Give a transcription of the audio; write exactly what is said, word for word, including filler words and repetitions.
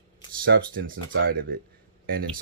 substance inside of it. And inside